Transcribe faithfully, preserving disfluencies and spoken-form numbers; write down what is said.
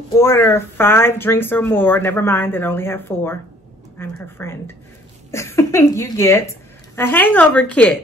Order five drinks or more. Never mind that I only have four. I'm her friend. You get a hangover kit.